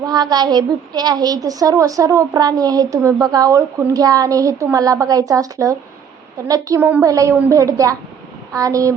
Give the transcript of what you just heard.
वाघ आहे, बिबटे आहे, इथे सर्व सर्व प्राणी आहे. तुम्ही बघा, ओळखून घ्या आणि हे तुम्हाला बघायचं असलं तर नक्की मुंबईला येऊन भेट द्या. आणि.